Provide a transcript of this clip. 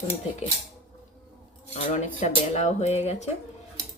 থেকে। আর অনেকটা বেলাও হয়ে গেছে।